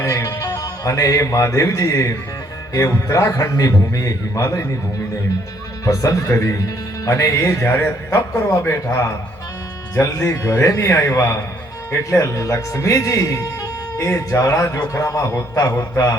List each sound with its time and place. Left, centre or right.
0.0 s a man's voice: left
5.8 s a man's voice: left